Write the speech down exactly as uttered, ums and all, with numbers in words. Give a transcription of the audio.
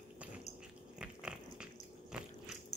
(no speech)